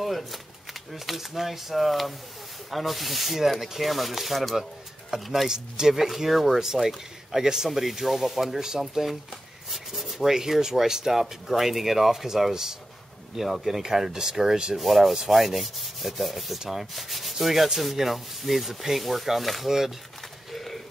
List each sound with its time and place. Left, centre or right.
0.0 s shuffling cards: centre
0.9 s speech: centre
5.3 s rub: centre
5.9 s speech: centre
6.6 s rub: centre
7.7 s speech: centre
9.7 s rub: centre
14.8 s speech: centre
20.5 s bird: centre